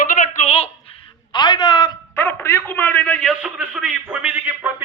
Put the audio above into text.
పొందినట్లు ఆయన తన ప్రియకుమారుడైన యేసుక్రీస్తుని ఈ భూమి మీదకి.